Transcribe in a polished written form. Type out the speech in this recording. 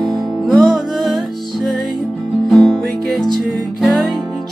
Not the same. We get to carry each